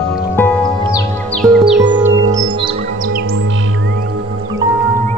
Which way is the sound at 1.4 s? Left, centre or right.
Centre.